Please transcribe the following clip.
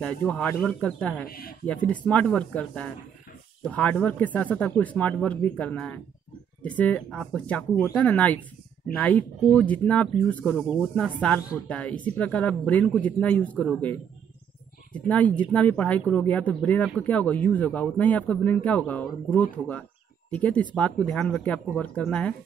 है। जो hard work करता है या फिर स्मार्ट वर्क करता है, तो हार्ड वर्क के साथ साथ आपको स्मार्ट वर्क भी करना है। जैसे आपका चाकू होता है ना, नाइफ को जितना आप यूज़ करोगे वो उतना शार्प होता है। इसी प्रकार आप ब्रेन को जितना यूज़ करोगे, जितना भी पढ़ाई करोगे आप, तो ब्रेन आपका क्या होगा, यूज़ होगा, उतना ही आपका ब्रेन क्या होगा और ग्रोथ होगा। ठीक है, तो इस बात को ध्यान रख के आपको वर्क करना है।